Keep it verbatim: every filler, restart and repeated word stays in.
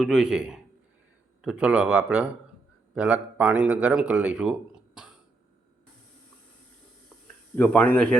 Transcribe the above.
જોઈશે. તો ચલો, હવે આપણે પહેલાં પાણીને ગરમ કરી લઈશું. જો પાણીને.